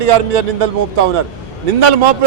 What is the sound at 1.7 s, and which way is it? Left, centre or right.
Speech, right.